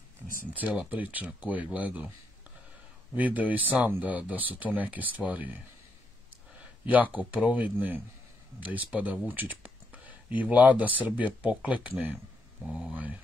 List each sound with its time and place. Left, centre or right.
0.5 s speech: centre
3.2 s speech: centre
6.6 s a sound: centre
7.2 s speech: centre